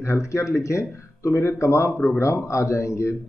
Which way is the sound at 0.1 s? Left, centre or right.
Left.